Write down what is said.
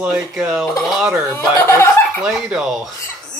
Like water, but it's Play-Doh.